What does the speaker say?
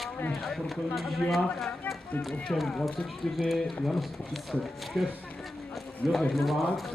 Než sportovní výživa. Teď ovšem 24, Jan 36, Josef Novák.